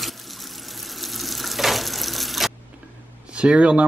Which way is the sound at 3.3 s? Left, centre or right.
Right.